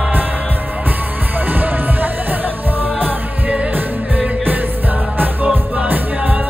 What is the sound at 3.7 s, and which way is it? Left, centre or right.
Music, right.